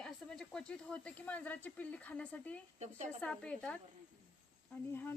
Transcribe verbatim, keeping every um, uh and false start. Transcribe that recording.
असं म्हणजे क्वचित होतं की मांजराची पिल्ली खाण्यासाठी असे साप येतात आणि हा.